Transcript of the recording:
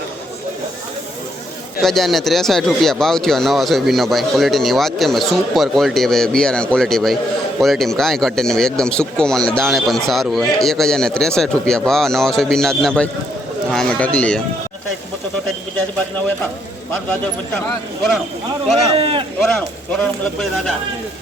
1063 રૂપિયા ભાવ થયો નવા સોયાબીનનો ભાઈ. ક્વોલિટીની વાત કરીએ, સુપર ક્વોલિટી ભાઈ, બિયારણ ક્વોલિટી ભાઈ. ક્વોલિટીમાં કાંઈ ઘટે નહીં ભાઈ, એકદમ સૂકો માલને દાણે પણ સારું હોય. 1063 રૂપિયા ભાવ નવા સોયાબીનના આજના ભાઈ. હા, અમે ઢગલી. 60, 72, 73, 85, 92, 90, 91, 5 હજાર 95, 94, 94, 94, 94 લગભગ રાજા.